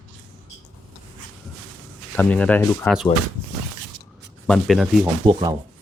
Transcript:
ทำยังไงได้ให้ลูกค้าสวย มันเป็นหน้าที่ของพวกเรา